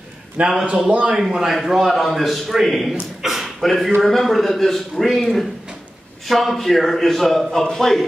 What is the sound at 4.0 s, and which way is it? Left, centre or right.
A man's voice, centre.